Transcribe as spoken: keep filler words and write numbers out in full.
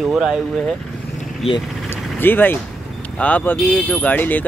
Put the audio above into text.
और आए हुए हैं ये। जी भाई, आप अभी जो गाड़ी लेकर।